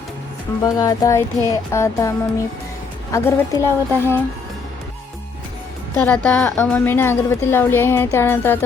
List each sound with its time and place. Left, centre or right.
0.6 s a woman's voice: centre
5.9 s a woman's voice: centre